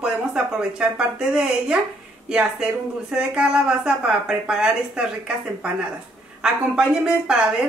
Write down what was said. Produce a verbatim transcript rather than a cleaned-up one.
Podemos aprovechar parte de ella y hacer un dulce de calabaza para preparar estas ricas empanadas. Acompáñenme para ver.